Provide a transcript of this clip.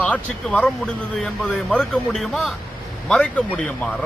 ஆட்சிக்கு வர முடிந்தது என்பதை மறுக்க முடியுமா? மறைக்க முடியுமா?